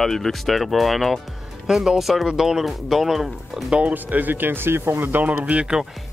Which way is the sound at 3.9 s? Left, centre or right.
Right.